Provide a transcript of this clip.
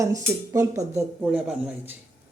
आणि सिंपल पद्धत पोळ्या बनवायची.